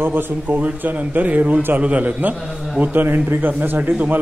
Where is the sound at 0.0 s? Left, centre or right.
Right.